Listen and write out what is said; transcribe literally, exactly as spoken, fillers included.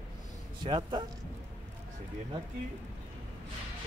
Se ata, se viene aquí.